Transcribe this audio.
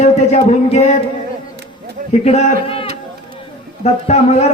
देवतेच्या भूमिकेत इकडं दत्ता मगर.